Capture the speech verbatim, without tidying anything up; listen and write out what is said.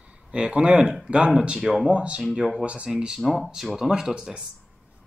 えー、このように、がんの治療も診療放射線技師の仕事の一つです。